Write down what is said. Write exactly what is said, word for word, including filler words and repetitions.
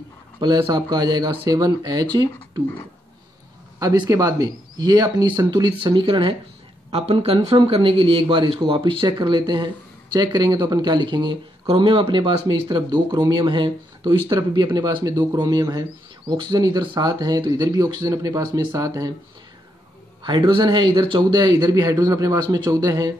Plus आपका आ जाएगा seven H two O. अब इसके बाद में ये अपनी संतुलित समीकरण है। अपन कंफर्म करने के लिए एक बार इसको वापस चेक कर लेते हैं। चेक करेंगे तो अपन क्या लिखेंगे, क्रोमियम अपने पास में इस तरफ दो क्रोमियम है तो इस तरफ भी अपने पास में दो क्रोमियम है, ऑक्सीजन इधर सात है तो इधर भी ऑक्सीजन अपने पास में सात है, हाइड्रोजन है इधर चौदह है, इधर भी हाइड्रोजन अपने पास में चौदह है।